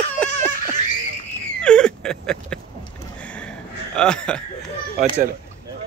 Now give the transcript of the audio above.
Watch out.